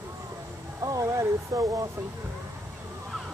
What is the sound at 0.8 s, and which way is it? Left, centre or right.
Speech, right.